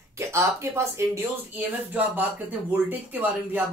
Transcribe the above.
कि आपके पास induced EMF जो आप बात करते हैं, वोल्टेज के बारे में भी आप।